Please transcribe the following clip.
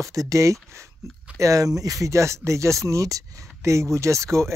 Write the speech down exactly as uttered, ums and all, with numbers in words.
Of the day, um, if you just they just need, they will just go.